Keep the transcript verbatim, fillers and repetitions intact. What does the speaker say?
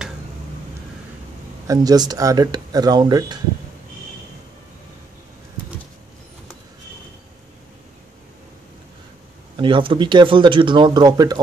and just add it around it. And you have to be careful that you do not drop it.